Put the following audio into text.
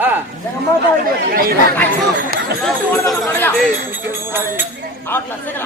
எங்க அம்மா தான். ஆட்ல சீக்கிரம்.